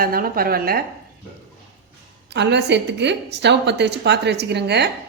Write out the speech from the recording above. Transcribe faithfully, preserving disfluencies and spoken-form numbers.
இருந்தாலும் பரவாயில்ல. அல்வா சேர்த்துக்கு ஸ்டவ் பற்ற வச்சு பாத்திரம் வச்சுக்கிறேங்க.